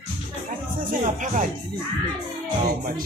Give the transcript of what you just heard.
Kanti sesengaphakathi. Hawu.